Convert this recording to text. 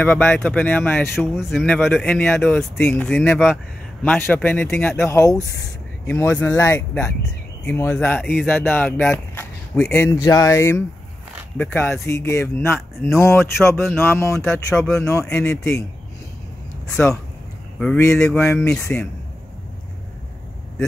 Never bite up any of my shoes. Him never do any of those things. He never mash up anything at the house. Him wasn't like that. He's a dog that we enjoy him because he gave not no trouble, no amount of trouble, no anything. So we really going to miss him. The